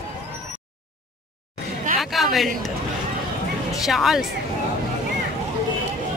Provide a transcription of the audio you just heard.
Kaaka belt, shawls.